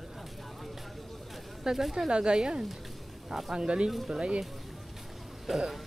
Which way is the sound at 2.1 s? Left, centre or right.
Right.